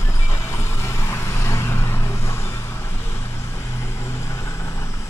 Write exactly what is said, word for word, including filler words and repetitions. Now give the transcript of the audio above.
(no speech)